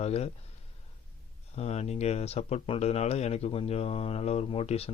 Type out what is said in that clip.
நீங்கள் சப்போர்ட் பண்ணுறதுனால எனக்கு கொஞ்சம் நல்ல ஒரு மோட்டிவேஷன்.